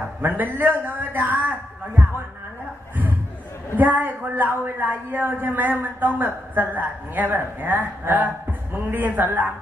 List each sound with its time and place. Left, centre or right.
0.2 s a man's voice: right
3.7 s a woman's voice: right